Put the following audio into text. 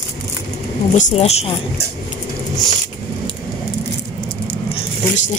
Ubos na siya. Ubos na.